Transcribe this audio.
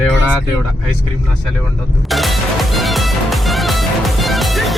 దేవుడా దేవుడా, ice cream అసలే ఉండొద్దు.